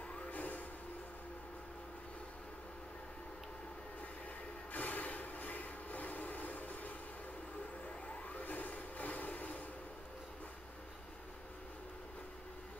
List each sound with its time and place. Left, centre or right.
0.3 s music: left
4.7 s train: left
8.3 s a sound: left